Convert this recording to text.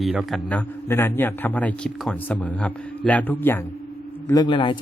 แล้วกันนะดังนั้นเนี่ยทำอะไรคิดก่อนเสมอครับ แล้วทุกอย่าง เรื่องร้ายๆ